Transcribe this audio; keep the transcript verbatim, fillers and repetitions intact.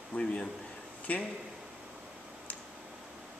Muy bien. ¿Qué?